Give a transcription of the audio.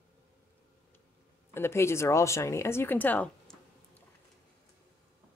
And the pages are all shiny, as you can tell.